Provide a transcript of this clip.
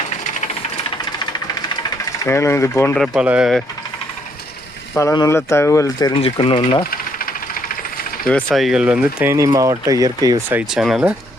மேலும் இது போன்ற பல பலனுள்ள தகவல் தெரிஞ்சுக்கணுன்னா விவசாயிகள் வந்து தேனி மாவட்ட இயற்கை விவசாயி சேனலை.